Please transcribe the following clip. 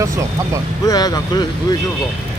했어, 한 번. 그래, 난 그게 싫어서.